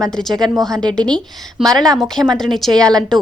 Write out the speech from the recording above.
ముఖ్యమంత్రి జగన్మోహన్ రెడ్డిని మరలా ముఖ్యమంత్రిని చేయాలంటూ.